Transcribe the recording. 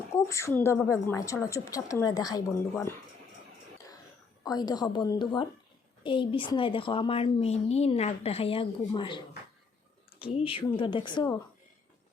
খুব সুন্দরভাবে ঘুমায়। চলো চুপচাপ তোমরা দেখাই বন্ধুগণ। ওই দেখো বন্ধুগণ, এই বিছনায় দেখো আমার মেনি নাক দেখাইয়া ঘুমার, কি সুন্দর দেখছো।